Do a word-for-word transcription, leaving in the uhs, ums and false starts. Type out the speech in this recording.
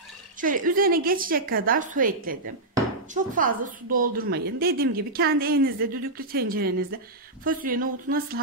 Şöyle üzerine geçecek kadar su ekledim. Çok fazla su doldurmayın. Dediğim gibi kendi evinizde düdüklü tencerenizde fasulye nohutu nasıl